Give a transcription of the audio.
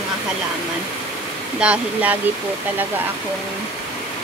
Mga halaman. Dahil lagi po talaga akong